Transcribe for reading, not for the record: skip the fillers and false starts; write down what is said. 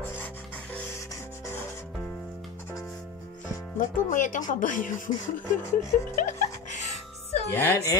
Ba't pumayat yung kabayo mo? So, Yan.